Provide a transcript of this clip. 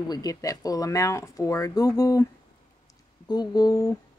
Would get that full amount. For Google.